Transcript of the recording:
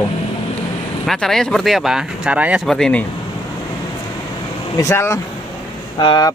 Nah, caranya seperti apa? Caranya seperti ini. Misal.